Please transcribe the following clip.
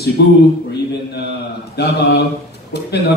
Cebu, or even Davao, or even